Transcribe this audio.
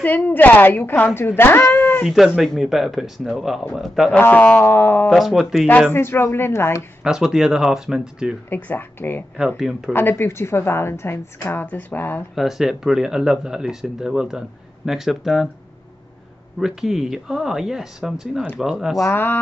Lucinda, you can't do that. He does make me a better person, though. Oh, well, that's it. That's what the that's his role in life. That's what the other half's meant to do. Exactly. Help you improve. And a beautiful Valentine's card as well. That's it. Brilliant. I love that, Lucinda. Well done. Next up, Dan. Ricky. Ah, yes. I haven't seen that as well. That's Wow.